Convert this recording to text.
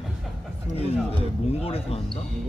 승리했는데 몽골에서 한다?